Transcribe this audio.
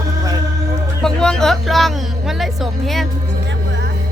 บักม่วงเอิกลอง มันเลยสมแฮง